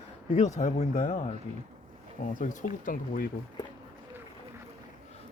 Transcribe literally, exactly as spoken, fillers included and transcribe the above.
이게 더 잘 보인다, 야, 여기. 어, 저기 소극장도 보이고.